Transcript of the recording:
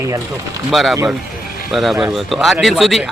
નહીં હાલતો. બરાબર. તો આજ દિન સુધી.